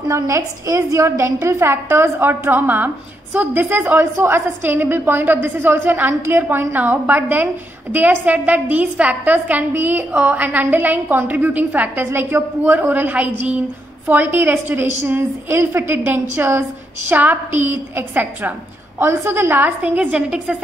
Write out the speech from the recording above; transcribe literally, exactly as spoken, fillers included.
Now next is your dental factors or trauma. So this is also a sustainable point, or this is also an unclear point now, but then they have said that these factors can be uh, an underlying contributing factors like your poor oral hygiene, faulty restorations, ill-fitted dentures, sharp teeth, et cetera. Also, the last thing is genetic susceptibility.